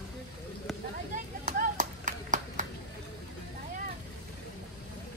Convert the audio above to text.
Tara, Jake, let's go! Kaya!